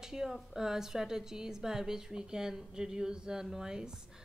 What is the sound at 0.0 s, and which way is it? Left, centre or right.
Speech, centre.